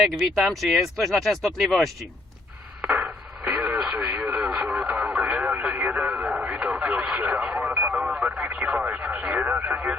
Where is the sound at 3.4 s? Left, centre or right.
Centre.